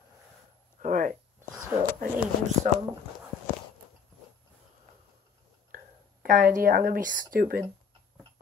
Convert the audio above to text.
Alright, so I need to do some. Got idea, I'm gonna be stupid.